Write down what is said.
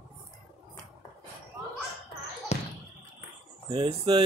É isso aí.